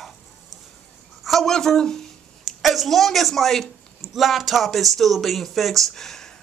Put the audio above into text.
However, as long as my laptop is still being fixed,